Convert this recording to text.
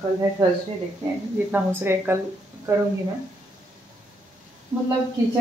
कल है थर्सडे, देखते हैं जितना हो सके कल करूँगी मैं। मतलब किचन।